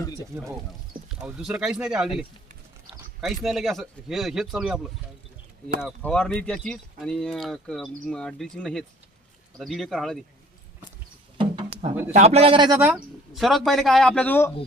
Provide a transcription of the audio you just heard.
हो, अहो, दुसरं काहीच नाही त्या हळदीले, काहीच नाही लगे असं. हेच चालू आहे आपलं, या फवारणी त्याचीच आणि ड्रिचिंग हेच. आता 1.5 एकर हळद आहे. तर आपलं काय करायचं आता? सर्वात पहिले काय, आपला जो